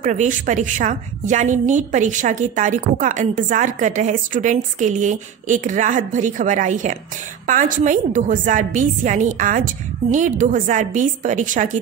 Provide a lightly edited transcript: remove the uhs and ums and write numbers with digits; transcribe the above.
प्रवेश परीक्षा यानी नीट परीक्षा की तारीखों का इंतजार कर रहे स्टूडेंट्स के लिए एक राहत भरी खबर आई है। 5 मई 2020 यानी आज नीट 2020 परीक्षा की।